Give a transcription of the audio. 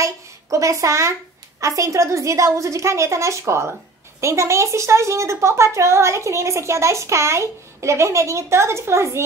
Começar a ser introduzida ao uso de caneta na escola. Tem também esse estojinho do Paw Patrol, olha que lindo, esse aqui é o da Sky. Ele é vermelhinho, todo de florzinha.